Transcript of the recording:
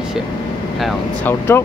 谢，开往潮州。